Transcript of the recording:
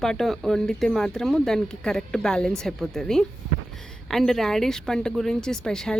పాటు వండితే మాత్రము దానికి కరెక్ట్ బ్యాలెన్స్ అయిపోతుంది. అండ్ రాడిష్ పంట గురించి స్పెషాలిటీ.